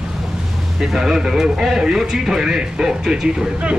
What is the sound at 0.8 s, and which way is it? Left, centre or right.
Speech, centre.